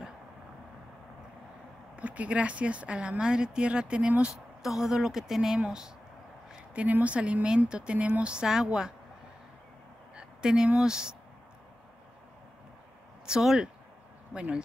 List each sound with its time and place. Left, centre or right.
2.0 s speech: right
4.6 s speech: centre
10.1 s a sound: centre
10.8 s speech: centre
13.3 s speech: centre